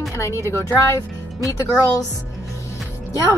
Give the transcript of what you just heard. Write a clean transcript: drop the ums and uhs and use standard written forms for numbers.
And I need to go drive, meet the girls. Yeah.